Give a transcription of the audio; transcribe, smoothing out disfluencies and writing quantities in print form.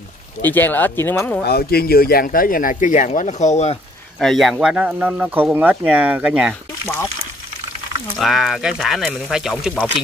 Y chang là ếch chiên nước mắm luôn á. Chiên vừa vàng tới vậy nè, chứ vàng quá nó khô, vàng quá nó khô con ếch nha cả nhà. Chút bột. Và cái sả này mình cũng phải trộn chút bột chiên.